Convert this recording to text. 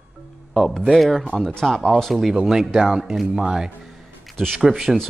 up there on the top. I'll also leave a link down in my description.